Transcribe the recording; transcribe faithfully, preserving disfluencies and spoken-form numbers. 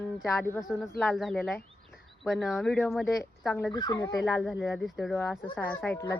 आधीपासूनच लाल झालेला आहे, पण व्हिडिओमध्ये चांगलं दिसून येते, लाल झालेला दिसतोय डोळा असं सा साईडला.